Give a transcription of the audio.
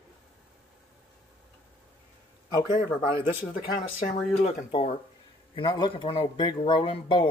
Okay, everybody, this is the kind of simmer you're looking for. You're not looking for no big rolling boil.